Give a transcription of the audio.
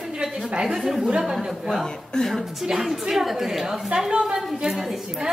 말씀드렸듯이 말 그대로 뭐라고 한다고요? 약주라고 해요. 쌀로만 드셔도 되지만.